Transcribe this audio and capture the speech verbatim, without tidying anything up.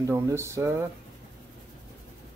On this side.